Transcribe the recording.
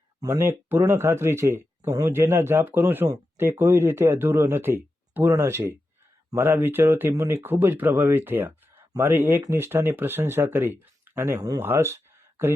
મને પૂર્ણ ખાતરી છે કે હું જેના જાપ કરું છું તે કોઈ રીતે અધૂરો નથી, પૂર્ણ છે. મારા વિચારોથી મુનિ ખૂબ જ પ્રભાવિત થયા. મારી એક નિષ્ઠાની પ્રશંસા કરી અને હું હાસ.